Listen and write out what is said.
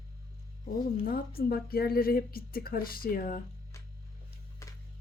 Oğlum ne yaptın? Bak yerleri hep gitti, karıştı ya.